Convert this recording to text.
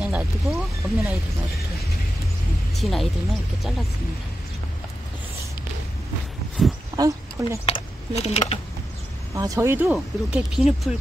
놔두고 없는 아이들만 이렇게 진 아이들만 이렇게 잘랐습니다. 아유, 벌레 댕겼다. 아, 저희도 이렇게 비누풀.